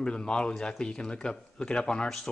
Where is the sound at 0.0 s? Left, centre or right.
Left.